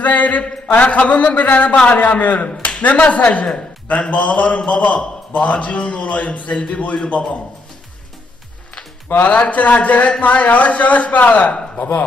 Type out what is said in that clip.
Eğilip ayakkabımı bile bağlayamıyorum. Ne masajı? Ben bağlarım baba. Bağcığın olayım Selvi boylu babam. Bağlarken acele etme, yavaş yavaş bağla. Baba.